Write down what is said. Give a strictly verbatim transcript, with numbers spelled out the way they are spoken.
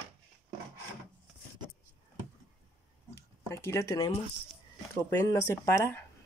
Aquí lo tenemos. Como ven, no se para.